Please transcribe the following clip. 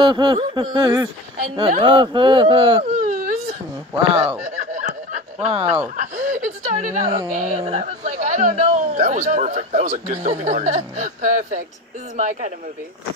Boo-boos and no boo-boos. Wow. Wow. It started out okay, and then I was like, I don't know. That was perfect. That was a good doping artist. Perfect. This is my kind of movie.